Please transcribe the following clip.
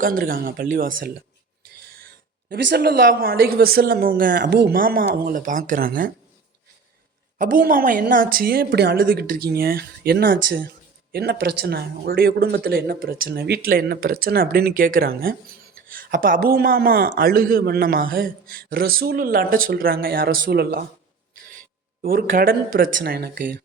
உட்காந்துருக்காங்க பள்ளிவாசலில். நபி ஸல்லல்லாஹு அலைஹி வஸல்லம் அவங்க அபூ உமாமா அவங்கள பார்க்குறாங்க. அபூ உமாமா, என்ன ஆச்சு, ஏன் இப்படி அழுதுகிட்டு இருக்கீங்க, என்ன ஆச்சு, என்ன பிரச்சனை, உங்களுடைய குடும்பத்தில் என்ன பிரச்சனை, வீட்டில் என்ன பிரச்சனை அப்படின்னு கேட்குறாங்க. அப்போ அபூ உமாமா அழுக வண்ணமாக ரசூலுல்லாட்ட சொல்கிறாங்க, யா ரசூலுல்லா, ஒரு கடன் பிரச்சனை எனக்கு.